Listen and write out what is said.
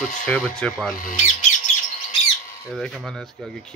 तो 6 बच्चे पाल रही है। ये देखें, मैंने इसके आगे।